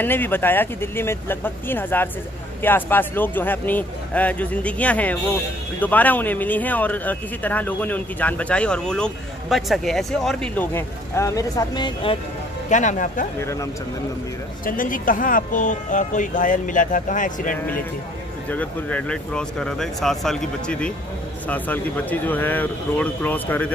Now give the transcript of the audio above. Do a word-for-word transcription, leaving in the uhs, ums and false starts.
ने भी बताया कि दिल्ली में लगभग तीन हज़ार से के आसपास लोग जो हैं अपनी जो ज़िंदगियां हैं वो दोबारा उन्हें मिली हैं और किसी तरह लोगों ने उनकी जान बचाई और वो लोग बच सके। ऐसे और भी लोग हैं मेरे साथ में। क्या नाम है आपका? मेरा नाम चंदन गंभीर है। चंदन जी, कहाँ आपको कोई घायल मिला था, कहाँ एक्सीडेंट मिले थे? जगतपुर red light cross कर रहा था, एक सात साल की बच्ची थी। सात साल की बच्ची जो है रोड क्रॉस कर रही थी।